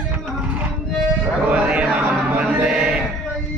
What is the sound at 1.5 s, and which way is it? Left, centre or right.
Music, centre.